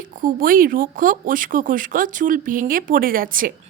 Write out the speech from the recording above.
খুবই রুক্ষ, উস্কো খুস্কো, চুল ভেঙে পড়ে যাচ্ছে।